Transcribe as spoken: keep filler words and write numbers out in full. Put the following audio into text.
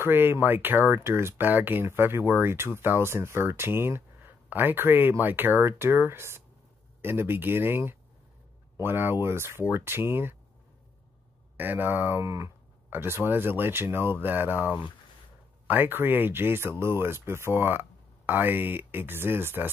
Create my characters back in February two thousand thirteen. I create my characters in the beginning when I was fourteen. And um, I just wanted to let you know that um, I create Jason Lewis before I exist as